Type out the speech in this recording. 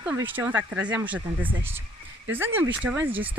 Wyjściową, tak, teraz ja muszę tędy zejść. Piosenką wyjściową jest gdzieś.